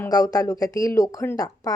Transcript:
खामगाव तालुक्यातील लोखंडा.